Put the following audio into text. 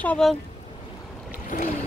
Trouble.